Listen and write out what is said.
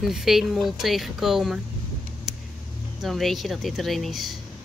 Een veenmol tegenkomen, dan weet je dat dit erin is.